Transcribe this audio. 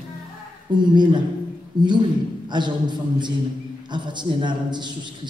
ho nomena ny olona azahoany famonjena afa-tsy ny anaran'i Jesosy Kristy.